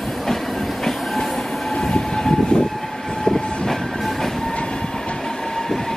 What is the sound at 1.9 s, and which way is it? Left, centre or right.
Train, left.